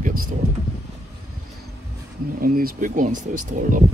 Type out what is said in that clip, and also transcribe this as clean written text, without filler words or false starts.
Get started. And these big ones, they started up.